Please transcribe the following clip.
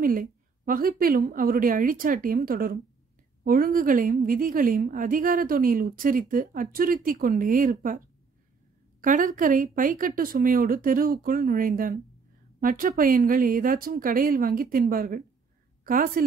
இல்லை. வகுப்பிலும் அவருடைய அழிச்சாட்டியம் தொடரும். ஒழுங்குகளையும் விதிகளையும் அதிகார தொனியில் உச்சரித்து அச்சுறுத்தி கொண்டே இருப்பார். கடற்கரை பைக்கட்டு சுமையோடு தெருவுக்குள் நுழைந்தான். மற்ற பையன்கள் ஏதாச்சும் கடையில் வாங்கி தின்பார்கள். காசு.